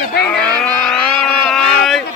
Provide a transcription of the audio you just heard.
Ay.